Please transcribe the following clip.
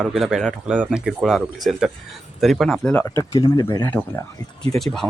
आरोपीला बेड्या ठोकल्या जात नाही, किरकोळ आरोपी असेल तर. तरी पण आपल्याला अटक केली म्हणजे बेड्या ठोकल्या, इतकी त्याची भावना.